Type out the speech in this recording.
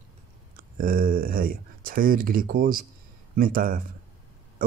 هيا تحرير الجليكوز من طرف.